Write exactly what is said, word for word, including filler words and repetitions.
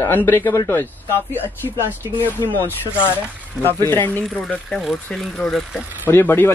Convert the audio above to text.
Unbreakable toys, काफी अच्छी plastic में अपनी मॉन्स्टर कार है, काफी ट्रेंडिंग प्रोडक्ट है, hot selling product है। और ये बड़ी।